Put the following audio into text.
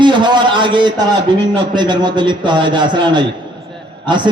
হওয়ার আগে তারা বিভিন্ন প্রেমের মধ্যে লিপ্ত হয়ে যায়, আছে না নাই? আছে।